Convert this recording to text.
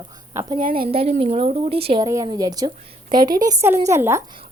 അപ്പോൾ ഞാൻ എന്തായാലും നിങ്ങളോടുകൂടി ഷെയർ ചെയ്യാമെന്ന് വിചാരിച്ചു. 30 ഡേയ്സ് ചലഞ്ചല്ല.